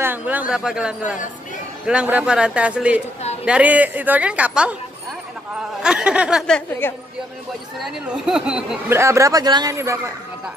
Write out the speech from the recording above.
Gelang berapa gelang-gelang? Gelang berapa rantai asli? Dari itu kan kapal? Enak aja. Rantai asli. Dia main Bu Haji Suryani lu. Berapa gelangnya ini berapa?